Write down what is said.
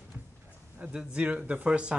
The first time.